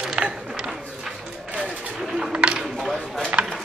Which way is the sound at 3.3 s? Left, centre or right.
Right.